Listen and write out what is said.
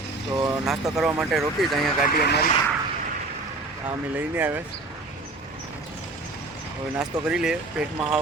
તો નાસ્તો કરવા માટે રોકી છે અહીંયા ગાડી અમારી. આ અમે લઈને આવ્યા. હવે નાસ્તો કરી લઈએ, પેટમાં હાવ.